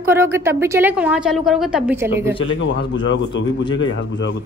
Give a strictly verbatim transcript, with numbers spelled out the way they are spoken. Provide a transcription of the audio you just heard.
करोगे तब भी चलेगा, वहाँ चालू करोगे तब भी चलेगा। तब भी चलेगा, वहाँ से बुझाओगे तो भी बुझेगा, यहाँ से बुझाओगे।